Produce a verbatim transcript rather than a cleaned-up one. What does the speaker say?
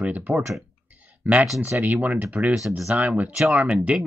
Create the portrait. Machen said he wanted to produce a design with charm and dignity.